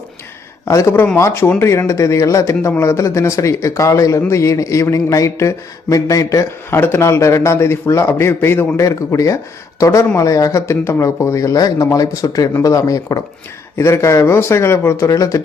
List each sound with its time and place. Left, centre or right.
0.7 s speech: left
6.7 s speech: left
13.7 s speech: left